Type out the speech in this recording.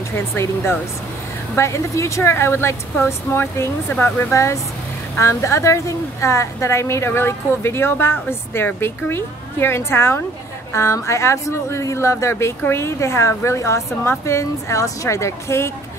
Translating those. But in the future, I would like to post more things about Rivaz. The other thing that I made a really cool video about was their bakery here in town. I absolutely love their bakery. They have really awesome muffins. I also tried their cake.